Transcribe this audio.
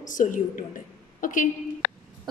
സൊല്യൂട്ടും ഉണ്ട്. ഓക്കെ.